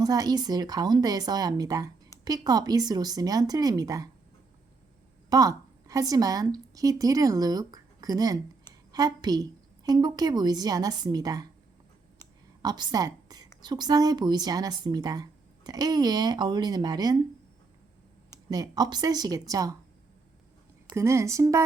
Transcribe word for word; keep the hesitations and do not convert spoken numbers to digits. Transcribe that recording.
It을 가운데에 써야 합니다. Pick up it으로 쓰면 틀립니다. But 하지만 he didn't look 그는 happy 행복해 보이지 않았습니다. Upset 속상해 보이지 않았습니다. 자, A에 어울리는 말은 네, upset이겠죠. 그는 신발.